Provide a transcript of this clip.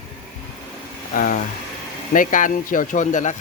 ในการเฉี่ยวชนแต่ละ